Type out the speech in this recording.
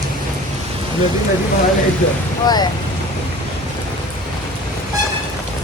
नदी नदी म्हणायला यायचं. होय.